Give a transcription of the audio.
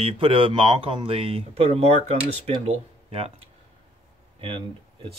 You put a mark on the... I put a mark on the spindle. Yeah. And it's